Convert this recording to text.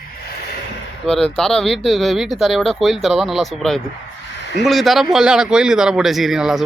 ஒரு தரை வீட்டு தரையை விட கோயில் தரை தான் நல்லா சூப்பராக இருக்குது. உங்களுக்கு தரை போடல, ஆனால் கோயிலுக்கு தரை போட்டு வச்சுக்கிறீங்க, நல்லா.